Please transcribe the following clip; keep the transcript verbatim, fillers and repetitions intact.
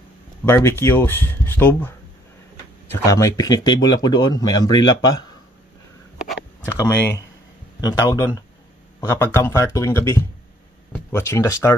Barbecue stove. Tsaka may picnic table na po doon. May umbrella pa. Tsaka may, anong tawag doon? Makapag-campfire tuwing gabi. Watching the stars.